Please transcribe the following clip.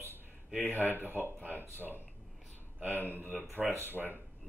He had hot pants on, and the press went